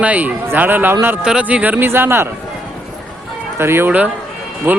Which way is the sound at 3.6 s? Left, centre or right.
Right.